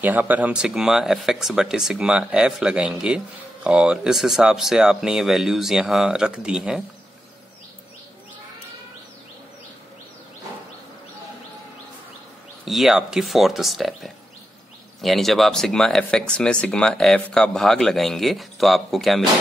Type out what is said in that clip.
यहाँ पर हम sigma F x बटे सिग्मा एफ लगाएंगे और इस हिसाब से आपने ये वैल्यूज़ यहाँ रख दी हैं। ये आपकी फोर्थ स्टेप है, यानी जब आप sigma F x में सिग्मा एफ का भाग लगाएंगे तो आपको क्या मिलेगा?